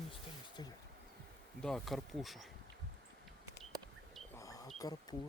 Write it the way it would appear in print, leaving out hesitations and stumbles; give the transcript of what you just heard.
Стоять, стоять. Да, карпуша. А, карпуша.